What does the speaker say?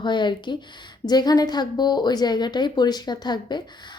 হয় আর কি। যেখানে থাকবো ওই জায়গাটাই পরিষ্কার থাকবে।